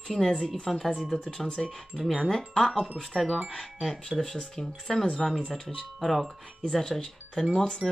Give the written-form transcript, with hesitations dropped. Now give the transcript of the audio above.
Finezji i fantazji dotyczącej wymiany, a oprócz tego przede wszystkim chcemy z Wami zacząć rok i zacząć ten mocny